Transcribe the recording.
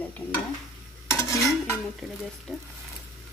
ഈ മുട്ടയുടെ ജസ്റ്റ്.